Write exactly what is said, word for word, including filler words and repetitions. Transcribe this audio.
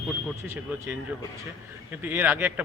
Report করছি, সেগুলো চেঞ্জও হচ্ছে, কিন্তু এর আগে একটা।